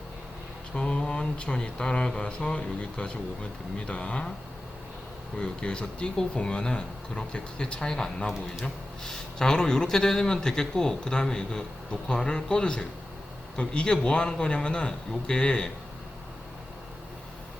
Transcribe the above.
천천히 따라가서 여기까지 오면 됩니다. 그리고 여기에서 띄고 보면은 그렇게 크게 차이가 안 나 보이죠? 자, 그럼 이렇게 되면 되겠고, 그 다음에 이거 녹화를 꺼주세요. 그럼 이게 뭐 하는 거냐면은 요게.